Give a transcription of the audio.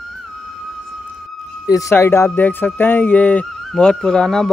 इस साइड आप देख सकते हैं ये बहुत पुराना।